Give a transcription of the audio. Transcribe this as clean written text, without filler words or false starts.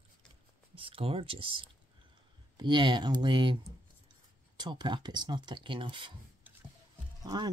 It's gorgeous. But yeah, I'll top it up. It's not thick enough.